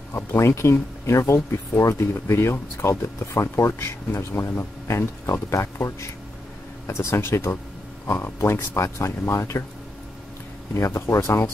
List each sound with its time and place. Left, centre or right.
0.1 s speech: left
1.0 s speech: left
2.1 s speech: left
7.2 s speech: left
10.7 s speech: left